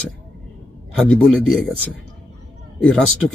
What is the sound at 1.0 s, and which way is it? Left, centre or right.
Speech, centre.